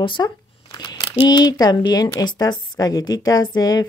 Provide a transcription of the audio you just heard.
Rosa. Y también estas galletitas de